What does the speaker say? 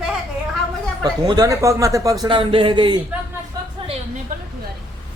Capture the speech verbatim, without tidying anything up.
પણ તું જો ને પગ માથે પગ ચડાવીને બેહે ગઈ. પગમાં પગ ચડે, મેં પલોઠી વાળી.